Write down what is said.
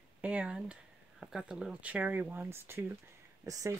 And I've got the little cherry ones too. Let's say.